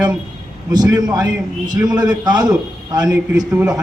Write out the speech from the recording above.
ముస్లిం అని ముస్లింలదే కాదు, కానీ క్రీస్తువులు.